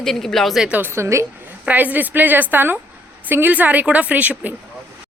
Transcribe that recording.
దీనికి బ్లౌజ్ అయితే వస్తుంది. ప్రైస్ డిస్ప్లే చేస్తాను. సింగిల్ శారీ కూడా ఫ్రీ షిప్పింగ్.